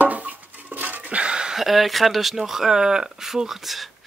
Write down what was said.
Ik ga dus nog volgend.